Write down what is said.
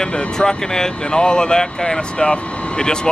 Into trucking it and all of that kind of stuff. It just